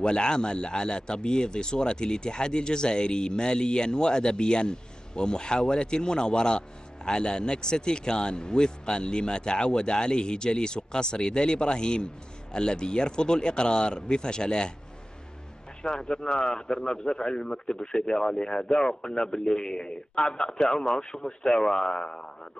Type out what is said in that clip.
والعمل على تبييض صورة الاتحاد الجزائري ماليا وأدبيا، ومحاولة المناورة على نكسة الكان وفقا لما تعود عليه جليس قصر دالي إبراهيم الذي يرفض الإقرار بفشله. إحنا هدرنا بزاف على المكتب الفيدرالي هذا، وقلنا باللي الأعضاء تاعو ماهوش في مستوى.